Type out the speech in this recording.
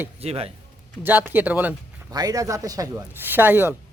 জি ভাই। জাত কি এটা বলেন? ভাইরা জাতে শাহিওয়াল। শাহিওয়াল।